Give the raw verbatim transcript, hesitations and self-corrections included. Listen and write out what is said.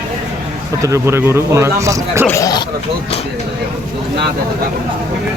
সত্তরের উপরে গরু ওনারা।